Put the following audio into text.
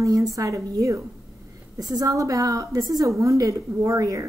The inside of you. This is all about, this is a wounded warrior.